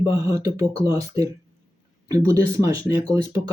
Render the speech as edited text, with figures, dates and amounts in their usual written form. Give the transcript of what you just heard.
Багато покласти. І буде смачно. Я колись покажу.